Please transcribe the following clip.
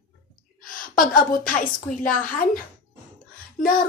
Pag-abot ha eskwelahan,